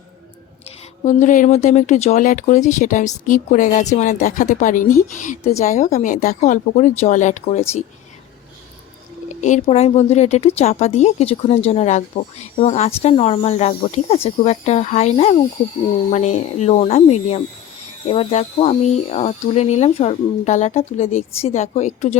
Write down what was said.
বন্ধুরা, এর মধ্যে আমি একটু জল অ্যাড করেছি, সেটা আমি স্কিপ করে গেছি, মানে দেখাতে পারিনি। তো যাই হোক, আমি দেখো অল্প করে জল অ্যাড করেছি। এরপর আমি বন্ধুরা এটা একটু চাপা দিয়ে কিছুক্ষণের জন্য রাখবো এবং আঁচটা নর্মাল রাখবো, ঠিক আছে? খুব একটা হাই না এবং খুব মানে লো না, মিডিয়াম। এবার দেখো আমি তুলে নিলাম ডালাটা, তুলে দেখছি দেখো একটু।